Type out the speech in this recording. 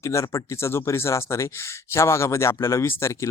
किनारपट्टीचा जो परिसर असणार आहे ह्या भागामध्ये आपल्याला 20 तारखेला.